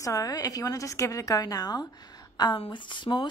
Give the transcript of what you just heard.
So if you want to just give it a go now, with small